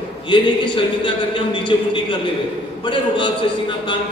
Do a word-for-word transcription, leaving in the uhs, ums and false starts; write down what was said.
ये नहीं कि शर्मिंदा करके हम नीचे मुंडी कर ले, बड़े रुबाब से सीना तान।